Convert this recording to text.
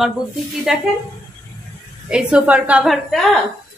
আমার বুদ্ধি কি দেখেন, এই সোফার কাভারটা।